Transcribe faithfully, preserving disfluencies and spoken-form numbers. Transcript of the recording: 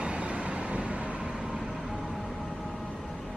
(no speech)